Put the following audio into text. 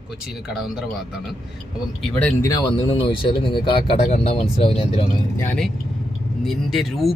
കൊച്ചിയിൽ കടവന്ത്ര ഭാഗത്താണ്. അപ്പം ഇവിടെ എന്തിനാ വന്നതെന്ന് ചോദിച്ചാൽ നിങ്ങൾക്ക് ആ കട കണ്ടാൽ മനസ്സിലാവും ഞാൻ എന്തിനാ വന്നത്. ഞാൻ നിന്റെ.